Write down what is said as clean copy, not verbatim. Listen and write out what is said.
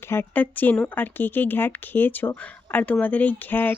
ঘ্যাটটা চেনো আর কে কে ঘ্যাট খেয়েছো আর তোমাদের এই ঘ্যাট।